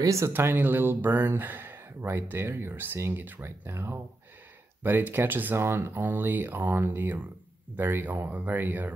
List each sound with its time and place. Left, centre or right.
0.0 s speech: right
0.3 s speech: right